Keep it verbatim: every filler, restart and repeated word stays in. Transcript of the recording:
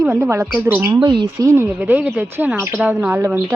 வந்து வளர்க்குறது ரொம்ப ஈஸி. நீங்கள் விதை விதைச்சு நாற்பதாவது நாளில் வந்துட்டு.